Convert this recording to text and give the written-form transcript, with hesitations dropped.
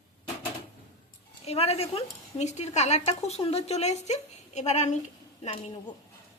এবারে দেখুন মিষ্টির কালারটা খুব সুন্দর চলে এসেছে। এবারে আমি নামিয়ে নেব।